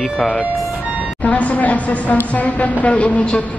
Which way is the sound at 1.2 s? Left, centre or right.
Left.